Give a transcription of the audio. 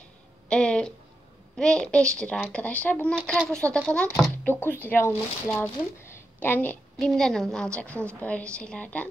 Ve 5 lira arkadaşlar. Bunlar Carrefour'da falan 9 lira olması lazım. Yani BİM'den alın alacaksınız böyle şeylerden.